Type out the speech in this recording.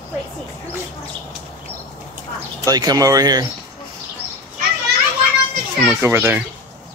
Wait, see, come here. Like, come over here. Come look over there.